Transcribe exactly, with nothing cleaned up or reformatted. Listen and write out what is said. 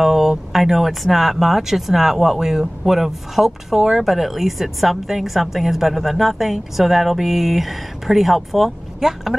I know it's not much, it's not what we would have hoped for, but at least it's something. Something is better than nothing. So that'll be pretty helpful. Yeah, I'm gonna